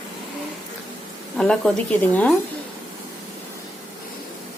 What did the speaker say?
நல்லா கொதிக்குதுங்க.